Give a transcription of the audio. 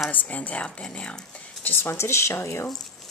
How this pans out there now. Just wanted to show you.